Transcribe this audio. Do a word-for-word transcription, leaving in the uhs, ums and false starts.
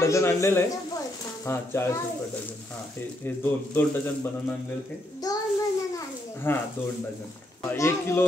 Dozen आणलेलं आहे. हा, चाळीस रुपये डझन. हा, हे हे दोन दोन डझन बनाना आणलेले आहे. दोन बनाना आणले. हा, दोन डझन. हा, एक किलो.